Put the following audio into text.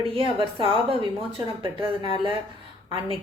அவர் சாப விமோச்சனம் பெற்றதுனால அன்னைக்கு.